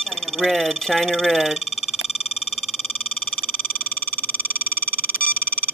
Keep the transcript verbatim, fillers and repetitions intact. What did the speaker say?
Red, China red.